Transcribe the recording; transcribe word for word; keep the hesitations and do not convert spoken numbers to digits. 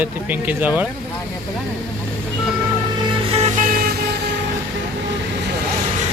ते पिंकीजवळ.